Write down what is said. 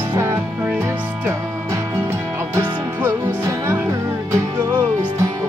Sacristan. I listened close and I heard the ghost.